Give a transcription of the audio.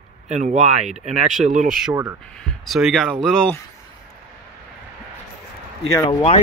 and wide, and actually a little shorter. So you got a wide